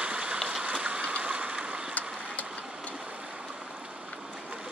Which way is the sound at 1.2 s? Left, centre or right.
Right.